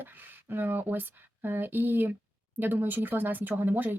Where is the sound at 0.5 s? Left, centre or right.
Right.